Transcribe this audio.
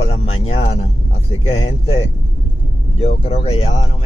Por las mañanas. Así que, gente, yo creo que ya no me